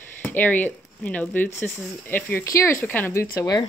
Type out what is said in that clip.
Ariat, you know, boots. This is, if you're curious what kind of boots I wear.